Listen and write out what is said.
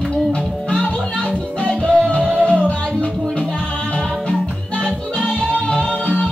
Abunasuzeyo balikulira. Nzasubeyo.